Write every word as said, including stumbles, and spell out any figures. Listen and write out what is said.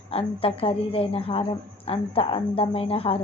అంత ఖరీదైన హారం, అంత అందమైన హారం.